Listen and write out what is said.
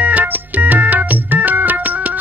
(no speech)